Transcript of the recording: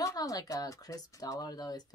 You know how like a crisp dollar though is.